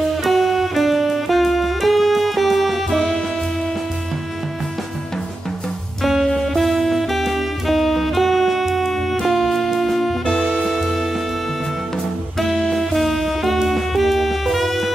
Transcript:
(no speech)